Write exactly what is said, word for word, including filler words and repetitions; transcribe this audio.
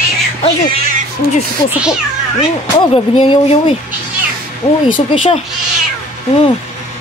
Ay, ay, suko, suko. Oh, grabe niya yaw-yaw eh. Oh, isog kay siya. Hmm.